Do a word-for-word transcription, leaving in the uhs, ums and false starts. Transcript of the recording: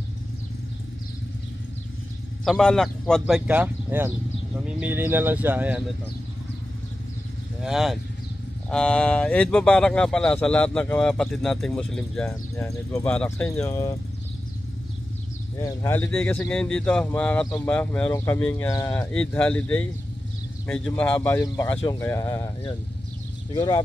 Sa Malak, quad bike ka? Ayan. Namimili na lang siya. Ayan, ito. Ayan. Uh, Eid Mubarak nga pala sa lahat ng kapatid nating Muslim dyan. Ayan, Eid Mubarak sa inyo. Ayan, holiday kasi ngayon dito mga katumba. Meron kaming uh, Eid holiday. Medyo mahaba yung bakasyon kaya ayan. Siguro.